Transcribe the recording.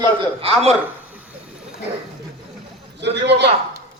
Nimbalkar Amar. Sandeep Baba.